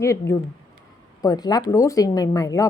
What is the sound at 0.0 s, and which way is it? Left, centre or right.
Speech, centre.